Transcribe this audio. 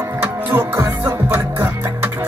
Joke and something on the cop.